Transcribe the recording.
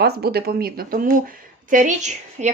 Вас буде помітно. Тому ця річ,